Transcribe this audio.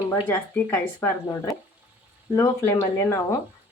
ತುಂಬ ಜಾಸ್ತಿ ಕಾಯಿಸ್ಬಾರ್ದು ನೋಡ್ರಿ. ಲೋ ಫ್ಲೇಮಲ್ಲಿ ನಾವು.